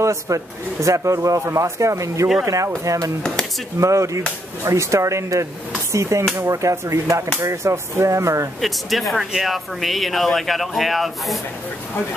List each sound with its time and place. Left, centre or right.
0.0 s speech: right
8.5 s speech: centre